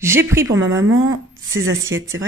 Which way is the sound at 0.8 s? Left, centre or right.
Right.